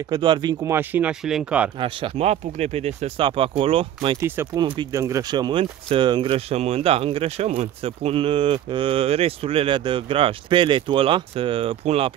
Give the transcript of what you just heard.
Că doar vin cu mașina și le încarc. Așa, mă apuc repede să sap acolo. Mai întâi să pun un pic de îngrășământ, da, îngrășământ, să pun resturile alea de grajd, peletul ăla, să pun la